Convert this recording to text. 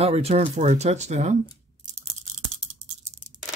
Out return for a touchdown.